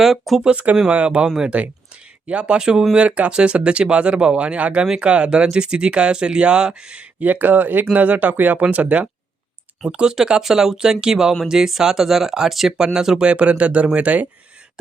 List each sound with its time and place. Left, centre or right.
0.0 s speech: centre
0.9 s speech: right
1.9 s a sound: right
2.6 s speech: centre
7.2 s speech: right
9.9 s speech: right
13.3 s speech: right